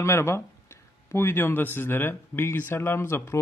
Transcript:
Merhaba. Bu videomda sizlere bilgisayarlarımıza